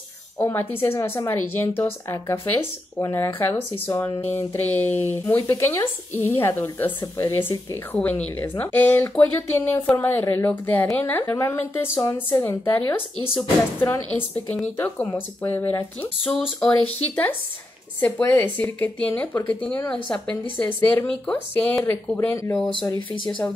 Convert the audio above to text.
o matices más amarillentos a cafés o anaranjados si son entre muy pequeños y adultos, se podría decir que juveniles, ¿no? El cuello tiene forma de reloj de arena, normalmente son sedentarios y su plastrón es pequeñito, como se puede ver aquí. Sus orejitas se puede decir que tiene, porque tiene unos apéndices dérmicos que recubren los orificios.